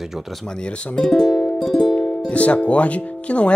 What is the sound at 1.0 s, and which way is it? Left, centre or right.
Speech, centre.